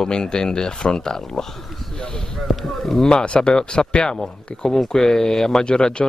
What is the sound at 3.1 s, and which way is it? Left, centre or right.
Speech, left.